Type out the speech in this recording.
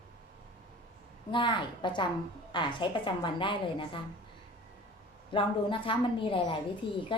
ง่ายประจำใช้ประจำวันได้เลยนะคะ ลองดูนะคะมันมีหลาย ๆ วิธีก็